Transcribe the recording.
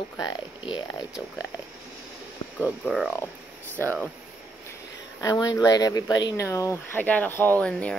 Okay. Yeah, it's okay. Good girl. So, I want to let everybody know I got a haul in there.